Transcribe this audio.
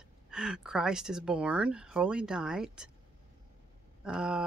Christ is Born, Holy Night.